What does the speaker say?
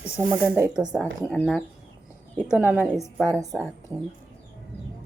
So maganda ito sa aking anak. Ito naman is para sa akin.